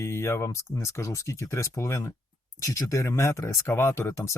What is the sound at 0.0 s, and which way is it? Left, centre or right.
Speech, left.